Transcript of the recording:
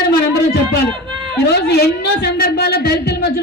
మనందరం చెప్పాలి. ఈరోజు ఎన్నో సందర్భాల్లో దళితుల మధ్య.